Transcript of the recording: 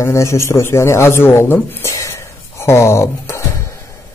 Mana shu устройство, ya'ni Azu oldim. Xo'p.